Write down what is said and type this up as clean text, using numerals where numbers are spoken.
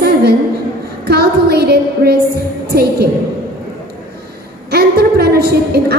7. Calculated risk taking. Entrepreneurship in